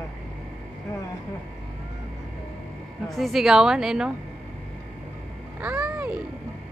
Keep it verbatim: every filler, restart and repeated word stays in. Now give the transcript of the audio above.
Nagsisigawan eh, no? Ay!